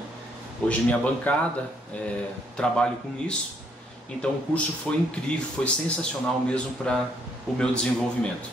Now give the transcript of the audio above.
Hoje minha bancada, trabalho com isso, então o curso foi incrível, foi sensacional mesmo para o meu desenvolvimento.